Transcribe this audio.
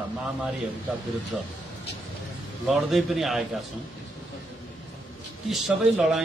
महामारीहरूका विरुद्ध लड्दै पनि आएका छौँ। ती सबै लडाईँ।